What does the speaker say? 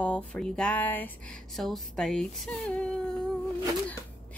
For you guys, so stay tuned.